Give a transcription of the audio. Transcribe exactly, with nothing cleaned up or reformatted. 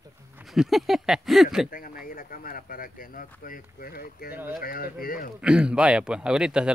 Téngame ahí la cámara para que no quede muy callado el video. Vaya pues, ahorita se